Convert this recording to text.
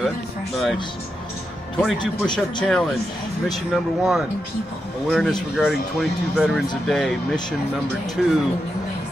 Nice. 22 push-up challenge. Mission number 1, awareness regarding 22 veterans a day. Mission number 2,